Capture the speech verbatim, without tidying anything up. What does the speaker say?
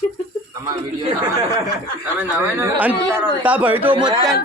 તમારા વિડીયો તમે નવાઈ અને તાર ભાઈ તો મોત્યા.